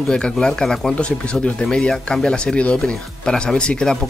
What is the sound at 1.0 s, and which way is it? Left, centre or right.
Speech, left.